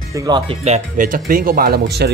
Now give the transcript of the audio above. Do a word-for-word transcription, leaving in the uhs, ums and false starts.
Tiếng loa tuyệt đẹp về chất tiếng của ba là một series.